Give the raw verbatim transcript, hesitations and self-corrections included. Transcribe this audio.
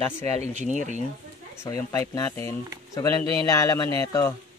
Industrial engineering. So yung pipe natin. So ganun din yung lalaman nito.